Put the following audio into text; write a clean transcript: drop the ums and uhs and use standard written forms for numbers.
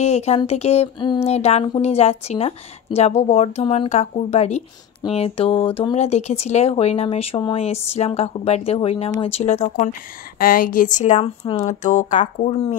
এখান থেকে ডানকুনি যাচ্ছি না, যাব বর্ধমান কাকুর বাড়ি। তো তোমরা দেখেছিলে হরিনামের সময় এসেছিলাম কাকুর বাড়িতে, হরিনাম হয়েছিল তখন গেছিলাম। তো কাকুর